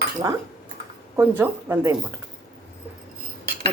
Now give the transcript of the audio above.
கொஞ்சம் வெந்தயம் போட்டுக்கலாம்.